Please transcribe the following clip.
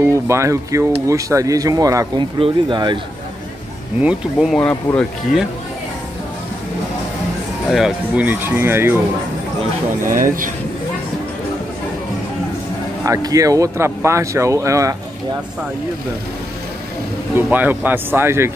O bairro que eu gostaria de morar como prioridade. Muito bom morar por aqui. Aí, ó, que bonitinho aí o lanchonete. Aqui é outra parte, é a saída do bairro Passagem.